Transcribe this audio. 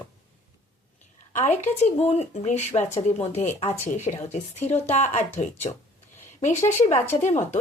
আরেকটা যে গুণ বৃষ বাচ্চাদের মধ্যে আছে সেটা হচ্ছে স্থিরতা আর ধৈর্য। মেষ রাশির বাচ্চাদের মতো।